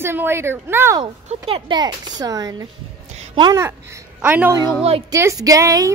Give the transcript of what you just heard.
Simulator. No, put that back, son. Why not? I know you'll like this game.